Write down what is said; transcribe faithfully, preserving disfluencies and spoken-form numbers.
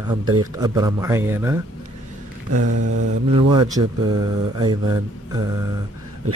عن طريق إبرة معينة. من الواجب أيضا.